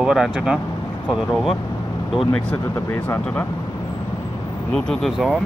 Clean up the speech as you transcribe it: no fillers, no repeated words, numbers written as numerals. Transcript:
Rover antenna for the rover. Don't mix it with the base antenna. Bluetooth is on.